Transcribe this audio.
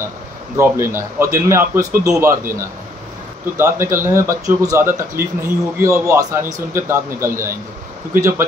Drop लेना है और दिन में आपको इसको 2 बार देना है। तो दांत निकलने में बच्चों को ज़्यादा तकलीफ़ नहीं होगी और वो आसानी से उनके दांत निकल जाएंगे, क्योंकि जब